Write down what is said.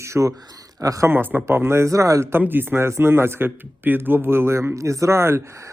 Що Хамас напав на Ізраїль. Там дійсно зненацька підловили Ізраїль.